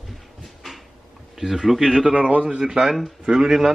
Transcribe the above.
Diese Fluggeräte da draußen, diese kleinen Vögel genannt.